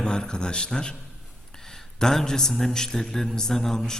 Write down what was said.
Arkadaşlar. Daha öncesinde müşterilerimizden almış